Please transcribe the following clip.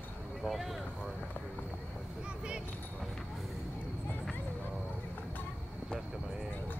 She was also in the car industry, and my sister was also in the car industry. Jessica, my aunt,